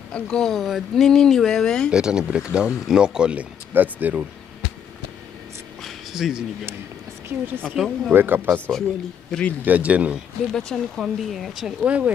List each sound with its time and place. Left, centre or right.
0.1 s speech: centre
1.9 s speech: centre
5.8 s a sound: centre
7.2 s speech: right
7.7 s speech: centre
8.1 s speech: right
9.3 s a man's voice: centre
9.7 s speech: centre
10.5 s a man's voice: centre
11.8 s speech: centre